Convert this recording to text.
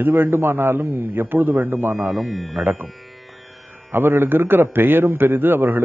எது வேண்டுமானாலும் எப்பொழுது வேண்டுமானாலும் நடக்கும். அவர்களுக்கு இருக்கிற பெயரும் பெரிது, அவர்களுக்கு.